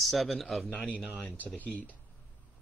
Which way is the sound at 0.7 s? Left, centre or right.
Left.